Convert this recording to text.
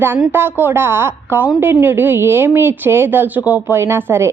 ఇదంతా కూడా కౌండిన్యుడు ఏమీ చేయదలుచుకోకపోయినా సరే.